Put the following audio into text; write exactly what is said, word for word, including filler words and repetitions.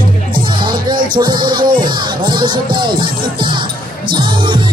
Circle ছোট করবো বাংলাদেশের দল।